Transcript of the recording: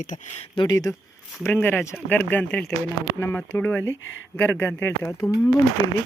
ಆಯಿತಾ? ನೋಡಿ, ಇದು ಭೃಂಗರಾಜ ಗರ್ಗ ಅಂತ ಹೇಳ್ತೇವೆ ನಾವು, ನಮ್ಮ ತುಳುವಲ್ಲಿ ಗರ್ಗ ಅಂತ ಹೇಳ್ತೇವೆ. ತುಂಬ ಉಂಟು ಇಲ್ಲಿ.